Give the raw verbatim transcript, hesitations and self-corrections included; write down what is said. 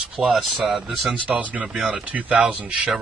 Plus. Uh, this install is going to be on a two thousand Chevrolet.